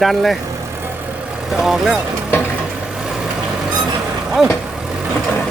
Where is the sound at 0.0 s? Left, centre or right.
Centre.